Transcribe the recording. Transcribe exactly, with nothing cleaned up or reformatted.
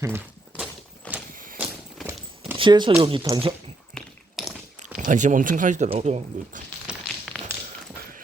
시에서 여기 관심, 관심 엄청 가지더라고요.